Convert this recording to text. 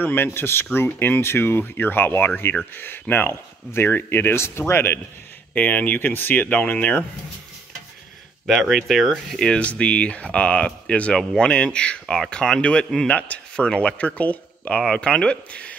Meant to screw into your hot water heater. Now, there it is threaded, and you can see it down in there. That right there is a 1-inch conduit nut for an electrical conduit.